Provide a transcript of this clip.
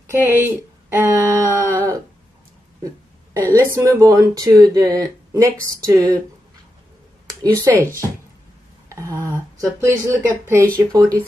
Okay, let's move on to the next usage. So please look at page 43.